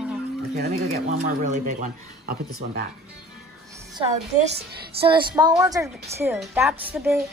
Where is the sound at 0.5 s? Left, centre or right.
Right.